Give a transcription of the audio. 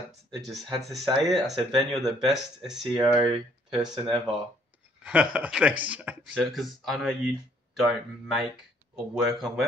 I just had to say it. I said, Ben, you're the best SEO person ever. Thanks, James. So, because I know you don't make or work on